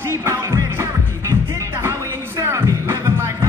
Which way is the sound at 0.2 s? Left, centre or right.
Right.